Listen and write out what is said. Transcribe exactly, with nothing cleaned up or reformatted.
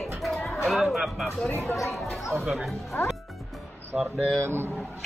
Oh, maaf, maaf. Oh, sorry. Sarden.